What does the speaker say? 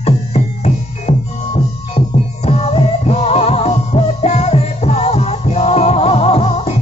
Saweka budale prawadya.